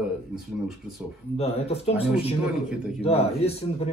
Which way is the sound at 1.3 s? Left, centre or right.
Left.